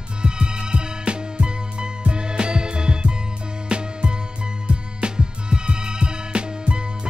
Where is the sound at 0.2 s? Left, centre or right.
Right.